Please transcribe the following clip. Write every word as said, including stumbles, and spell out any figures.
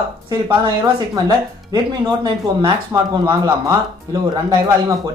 சரி, பதினாயிரம் ரூபாய் செக்மெண்ட்ல Redmi Note nine Pro Max smart phone வாங்கலாமா, இல்லை ஒரு ரெண்டாயிரம் ரூபாய் அதிகமாக போட்டு.